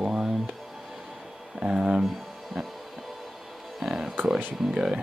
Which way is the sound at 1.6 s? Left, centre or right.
Centre.